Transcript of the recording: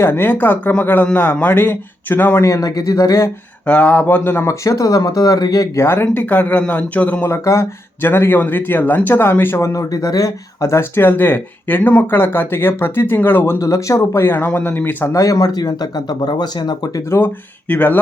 ಅನೇಕ ಅಕ್ರಮಗಳನ್ನು ಮಾಡಿ ಚುನಾವಣೆಯನ್ನು ಗೆದ್ದಿದ್ದಾರೆ. ಆ ಒಂದು ನಮ್ಮ ಕ್ಷೇತ್ರದ ಮತದಾರರಿಗೆ ಗ್ಯಾರಂಟಿ ಕಾರ್ಡ್ಗಳನ್ನು ಹಂಚೋದ್ರ ಮೂಲಕ ಜನರಿಗೆ ಒಂದು ರೀತಿಯ ಲಂಚದ ಆಮಿಷವನ್ನು ಒಡ್ಡಿದ್ದಾರೆ. ಅದಷ್ಟೇ ಅಲ್ಲದೆ ಹೆಣ್ಣು ಮಕ್ಕಳ ಖಾತೆಗೆ ಪ್ರತಿ ತಿಂಗಳು 1 ಲಕ್ಷ ರೂಪಾಯಿ ಹಣವನ್ನು ನಿಮಗೆ ಸಂದಾಯ ಮಾಡ್ತೀವಿ ಅಂತಕ್ಕಂಥ ಭರವಸೆಯನ್ನು ಕೊಟ್ಟಿದ್ದರು. ಇವೆಲ್ಲ.